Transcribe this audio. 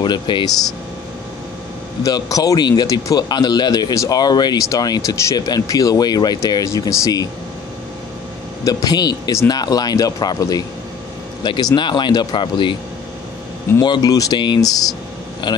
Over the place. The coating that they put on the leather is already starting to chip and peel away right there, as you can see. The paint is not lined up properly. Like, it's not lined up properly. More glue stains. I know.